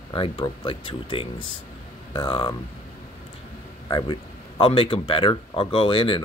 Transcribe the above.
I broke like two things. I'll make them better. I'll go in and